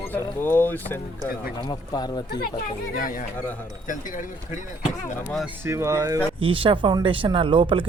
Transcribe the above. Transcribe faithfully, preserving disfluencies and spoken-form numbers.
శంభో శంకర. నమ పార్వతీ పతయే. హర హర నమ శివాయ. ఈషా ఫౌండేషన్ ఆ లోపలికి.